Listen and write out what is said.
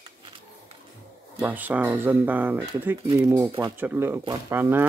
Bảo sao dân ta lại cứ thích đi mua quạt chất lượng, quạt Pana.